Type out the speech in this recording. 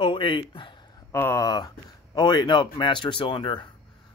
08 and up master cylinder.